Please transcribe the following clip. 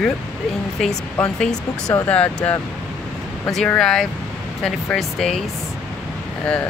Group on Facebook so that once you arrive, 21st days,